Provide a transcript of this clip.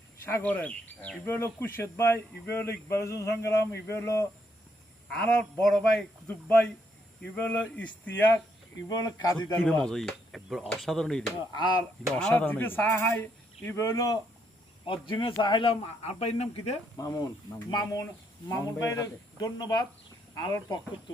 সাগরের। ইবা অইলো খুরশেদ ভাই, ইবা অইলো ইকবাল হোসেন সংগ্রাম, ইবা অইলো আঁরার বড় ভাই কুতুব ভাই, ইবা অইলো ইস্তিয়াক, ইবা অইলো কাজী সত্যি মজা অইয়ে, একবার অসাধারণ অইয়ে। আর অসাধারণ যিবা চা হাই, ইবা অইলো অরিজিনাল চা হাইলাম, আঁর ভাইর নাম কি দে? মামুন। মামুন, মামুন ভাইরে ধন্যবাদ আঁরার পক্ষত্তুন।